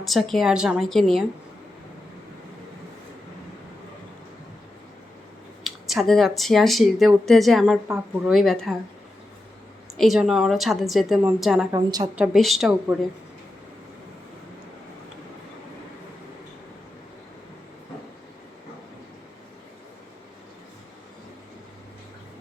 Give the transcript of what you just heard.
বাচ্চাকে আর জামাইকে নিয়ে ছাদে যাচ্ছি, আর সিঁড়িতে উঠতে যে আমার পা পুরোই ব্যথা। এই জন্য আমারও ছাদে যেতে মন চায় না, কারণ ছাদটা বেশটা উপরে।